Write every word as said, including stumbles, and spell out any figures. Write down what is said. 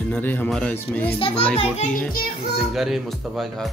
Dinner है हमारा, इसमें मलाई बोटी है, जिंगर है मुस्तफ़ा के हाथ।